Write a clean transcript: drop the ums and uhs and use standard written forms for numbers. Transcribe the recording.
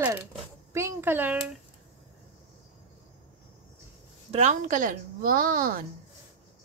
Pink color, brown color, 1.